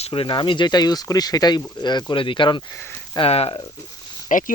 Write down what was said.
করি না, আমি যেটা ইউজ করি সেটাই করে দিই, কারণ একই।